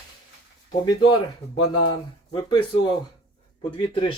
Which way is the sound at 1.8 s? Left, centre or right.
Centre.